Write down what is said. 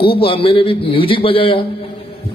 खूब मैंने भी म्यूजिक बजाया।